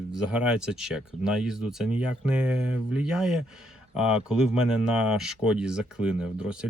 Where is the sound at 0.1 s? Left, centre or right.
Centre.